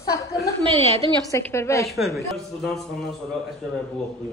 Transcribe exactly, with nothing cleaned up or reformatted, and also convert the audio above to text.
Satqınlıq mən elədim, yoxsa Əkbər bəy? Əkbər bəy. Biz buradan çıxandan sonra Əkbər bəy bloklayın.